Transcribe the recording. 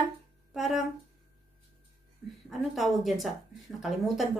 Parang, ano tawag dyan sa, nakalimutan ko.